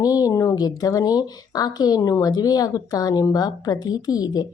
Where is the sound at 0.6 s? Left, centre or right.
Left.